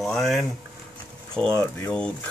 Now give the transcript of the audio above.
Line, pull out the old